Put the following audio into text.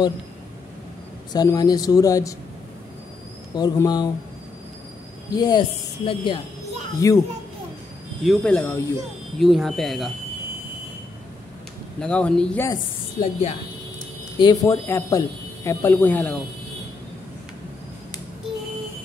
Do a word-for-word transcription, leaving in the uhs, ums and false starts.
सन माने सूरज। और घुमाओ। यस, लग गया। You, you पे लगाओ, यू, यू यहाँ पे आएगा। लगाओ हनी। यस, लग गया। A for Apple, Apple को यहाँ लगाओ।